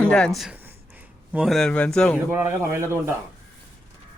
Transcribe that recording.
Chance Mohanlal fans ആവും. ഇതിപ്പോ നടക്കാൻ സമയമില്ലാത്തതുകൊണ്ടാണ്.